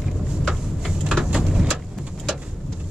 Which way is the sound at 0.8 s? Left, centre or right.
Centre.